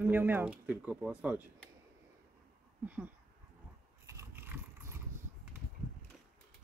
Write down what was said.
Nie umiała. Tylko po asfalcie.